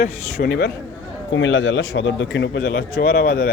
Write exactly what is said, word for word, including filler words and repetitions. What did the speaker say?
শনিবার কুমিল্লা জেলার সদর দক্ষিণ উপজেলার চোয়ারা বাজারে।